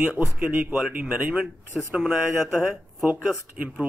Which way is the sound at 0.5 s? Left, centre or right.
Right.